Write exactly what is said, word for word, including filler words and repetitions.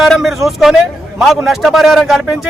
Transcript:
మీరు చూసుకొని మాకు నష్టపరిహారం కల్పించి.